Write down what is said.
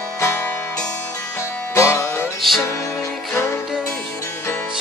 ว่าฉันไม่เคยได้อยู่ใน